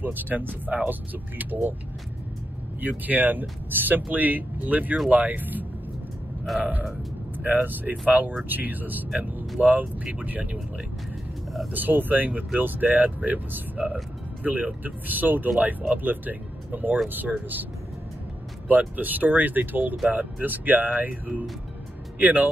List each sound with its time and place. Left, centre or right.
0.0 s speech: right
2.8 s speech: right
11.7 s speech: right
18.7 s speech: right